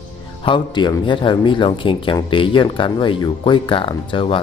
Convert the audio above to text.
ႁဝ်းတေဢမ်ႇႁဵတ်းႁႂ်ႈမီးလွင်ႈၶဵင်ႈၶႅင် တေယိူၼ်ႉၵၼ်ႈဝႆႉယူႇ။ ၵူၺ်းၵႃႈ ဢမ်ႇၸႂ်ႈဝႃႈ